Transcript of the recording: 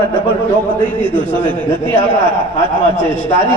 Double ટોપ દઈ દીધો છે. હવે ગતિ આપણા હાથમાં છે, સ્ટારિંગ.